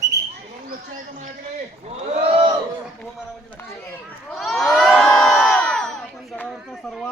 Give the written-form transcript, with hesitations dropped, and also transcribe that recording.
लक्ष आहे का माझ्याकडे? हो, म्हणजे लक्ष आहे. आपण गडावरचा सर्वात.